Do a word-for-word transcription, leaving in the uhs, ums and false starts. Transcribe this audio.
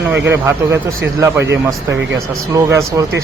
वगैरे भात वगैरे तो शिजला पाहिजे मस्तपैकी असा स्लो गॅसवरती.